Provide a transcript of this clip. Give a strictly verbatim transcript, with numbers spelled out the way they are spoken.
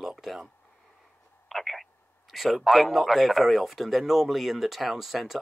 Lockdown. Okay. So they're not there very often. They're normally in the town centre.